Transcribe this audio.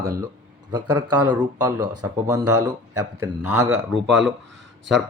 రకరకాల రూపాల్లో సర్పబంధాలు లేకపోతే నాగ రూపాలు. సర్ప.